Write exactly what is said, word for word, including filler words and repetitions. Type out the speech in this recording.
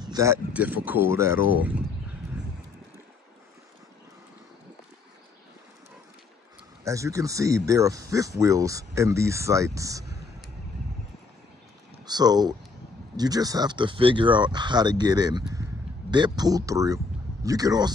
That difficult at all. As you can see, there are fifth wheels in these sites. So you just have to figure out how to get in. They're pulled through. You can also